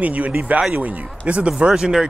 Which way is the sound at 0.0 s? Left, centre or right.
Right.